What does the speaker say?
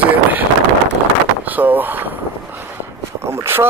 It. So I'm gonna try.